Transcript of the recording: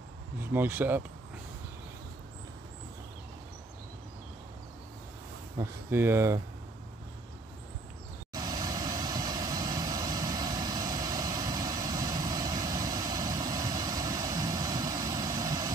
This is my setup. That's the